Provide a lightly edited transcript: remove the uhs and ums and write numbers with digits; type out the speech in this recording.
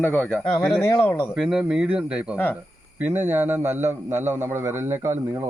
കോവയ്ക്ക. മറ്റേ നീളമുള്ളത്. പിന്നെ മീഡിയം ടൈപ്പ് ഉണ്ട്. പിന്നെ ഞാൻ നല്ല നല്ല നമ്മുടെ വിരലിനേക്കാളും നീളം.